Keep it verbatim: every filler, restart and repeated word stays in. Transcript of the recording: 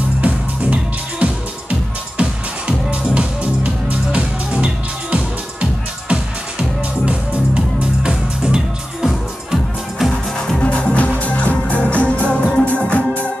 (no speech)